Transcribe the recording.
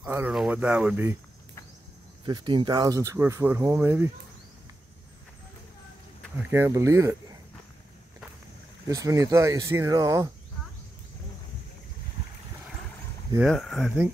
I don't know what that would be. 15,000 square foot home, maybe? I can't believe it. Just when you thought you seen it all. Yeah, I think.